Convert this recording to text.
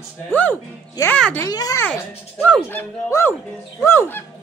Woo! Yeah, do your head. Woo! Woo! Woo!